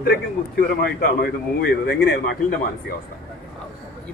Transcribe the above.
ഇത്രയ്ക്കും ബുദ്ധിപരമായിട്ടാണോ ഇത് മൂവ് ചെയ്തത്? എങ്ങനെയായിരുന്നു അഖിലിന്റെ മാനസികാവസ്ഥ?